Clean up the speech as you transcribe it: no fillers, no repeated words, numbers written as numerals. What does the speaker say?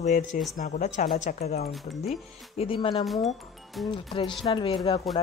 Wear చేసినా కూడా చాలా చక్కగా ఉంటుంది. ఇది మనము ట్రెడిషనల్ వేర్గా కూడా.